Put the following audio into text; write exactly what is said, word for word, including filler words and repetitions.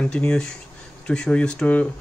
Continue to show you store.